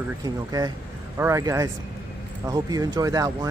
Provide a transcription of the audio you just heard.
Burger King, okay? All right, guys. I hope you enjoyed that one.